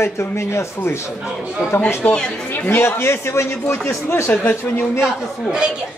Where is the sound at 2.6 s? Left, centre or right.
Left.